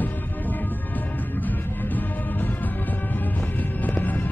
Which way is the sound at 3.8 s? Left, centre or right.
Left.